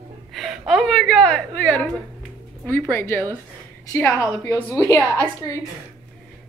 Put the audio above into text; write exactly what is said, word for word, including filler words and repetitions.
Oh my god, look at her. We pranked Jayla. She had jalapenos, we had ice cream.